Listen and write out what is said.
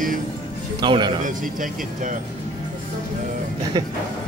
Oh, no. Does he take it?